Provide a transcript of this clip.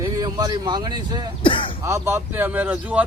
એવી અમારી માંગણી છે. આ બાબતે અમે રજૂઆત.